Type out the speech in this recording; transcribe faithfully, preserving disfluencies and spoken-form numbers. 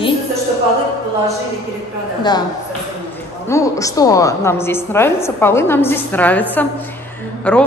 Чувствуется, что полы положили перед продажей. Да. Ну, что нам здесь нравится? Полы нам здесь нравятся. Ровно.